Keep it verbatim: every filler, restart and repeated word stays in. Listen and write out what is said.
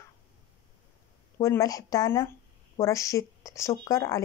والملح بتاعنا ورشة سكر على.